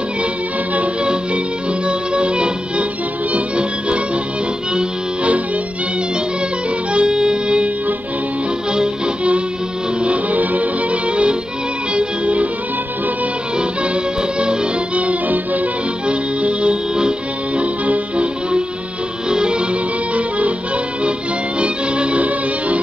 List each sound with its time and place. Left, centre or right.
1.9 s music: right
6.9 s music: right
8.7 s music: right
10.0 s music: right
14.4 s music: right
16.1 s music: right
17.6 s accordion: right
19.2 s music: right
21.5 s music: right